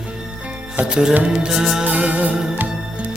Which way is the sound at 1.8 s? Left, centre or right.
Right.